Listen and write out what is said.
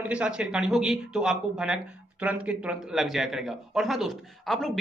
के साथ छेड़खानी होगी तो आपको भनक तुरंत के तुरंत लग जाया करेगा। और हाँ दोस्त, आप लोग।